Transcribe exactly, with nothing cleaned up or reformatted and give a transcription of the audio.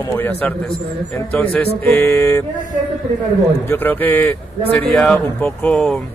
Como Bellas Artes. Entonces, eh, yo creo que sería un poco.